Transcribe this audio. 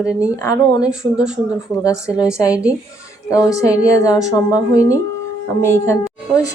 নিই। আরও অনেক সুন্দর সুন্দর ফুল গাছ ছিল ওই সাইডে, তা ওই সাইডে যাওয়া সম্ভব হয়নি। আমি এইখান ওই।